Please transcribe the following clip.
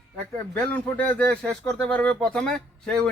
একটা বেলুন ফুটে যে শেষ করতে পারবে প্রথমে সেই।